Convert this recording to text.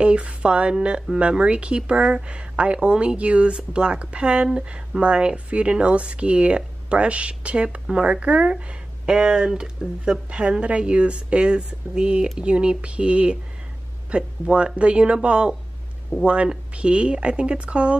A fun memory keeper. I only use black pen, my Fudenosuke brush tip marker, and the pen that I use is the Uni-P, the Uniball 1P, I think it's called.